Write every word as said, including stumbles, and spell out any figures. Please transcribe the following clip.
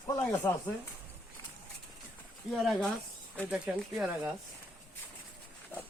কলা গাছ আছে, পেয়ারা গাছ, এই দেখেন পেয়ারা গাছ।